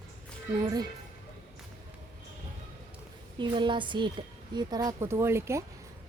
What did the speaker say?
ನೋಡ್ರಿ, ಇವೆಲ್ಲ ಸೀಟ್ ಈ ಥರ ಕುತ್ಕೊಳ್ಳಿಕ್ಕೆ.